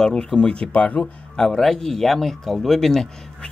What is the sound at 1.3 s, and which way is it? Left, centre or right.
Speech, centre.